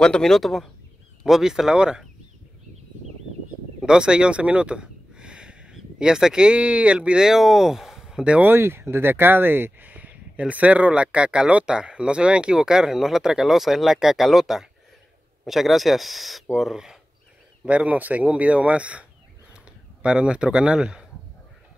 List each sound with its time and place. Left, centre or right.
0.0 s speech: centre
1.2 s speech: centre
3.8 s speech: centre
8.5 s speech: right; by 17.0 s centre
17.6 s speech: centre